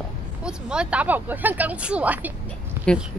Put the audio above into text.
我怎么打饱嗝像刚吃完？